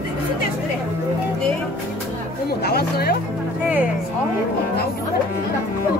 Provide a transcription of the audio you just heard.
순대, 순대. 네. 어머, 나왔어요? 네. 나오긴.